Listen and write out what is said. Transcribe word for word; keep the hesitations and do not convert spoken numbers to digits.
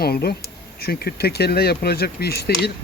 Oldu. Çünkü tek elle yapılacak bir iş değil.